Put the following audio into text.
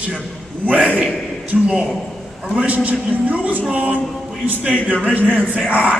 Way too long. A relationship you knew was wrong, but you stayed there. Raise your hand and say I.